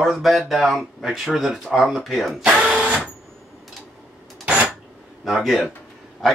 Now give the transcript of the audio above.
Lower the bed down, make sure that it's on the pins. Now again, I